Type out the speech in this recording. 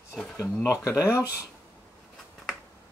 See if we can knock it out.